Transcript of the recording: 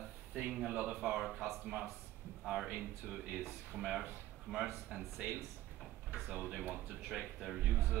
Thing a lot of our customers are into is commerce and sales. So they want to track their users.